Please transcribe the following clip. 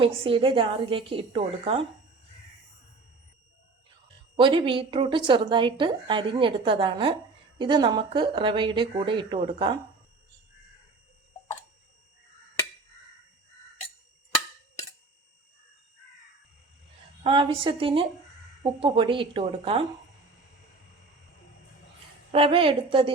മിക്സിയുടെ ജാറിലേക്ക് ഇട്ട് കൊടുക്കാം. ഒരു ബീട്രൂട്ട് ചെറുതായിട്ട് അരിഞ്ഞെടുത്തതാണ്. ഇത് നമുക്ക് റവയുടെ കൂടെ ഇട്ട് കൊടുക്കാം. ആവശ്യത്തിന് ഉപ്പുപൊടി ഇട്ട് കൊടുക്കാം. റവ എടുത്തതിന്.